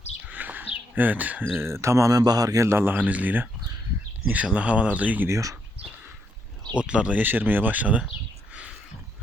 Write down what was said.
Evet, tamamen bahar geldi Allah'ın izniyle. İnşallah havalar da iyi gidiyor. Otlar da yeşermeye başladı.